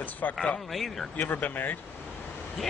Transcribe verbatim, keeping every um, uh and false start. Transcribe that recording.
It's fucked up. I don't either. You ever been married? Yeah.